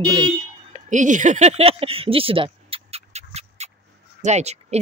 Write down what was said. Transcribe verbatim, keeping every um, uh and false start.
Блин. Иди, иди сюда. Зайчик, иди.